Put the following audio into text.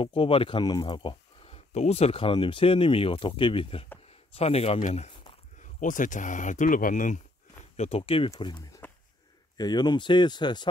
꼬바리 칸 놈하고 또 웃을 카는 놈, 세 놈이 요 도깨비들. 산에 가면 옷에 잘 둘러받는 요 도깨비 풀입니다. 예, 요놈 세.